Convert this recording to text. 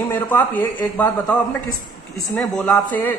मेरे को आप ये एक बात बताओ, आपने किसने बोला आपसे ये?